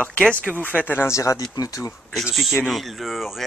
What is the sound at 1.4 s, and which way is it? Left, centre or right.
Speech, left.